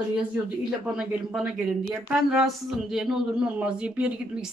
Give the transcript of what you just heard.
Yazıyordu illa bana gelin bana gelin diye. Ben rahatsızım diye ne olur ne olmaz diye bir yere gitmek.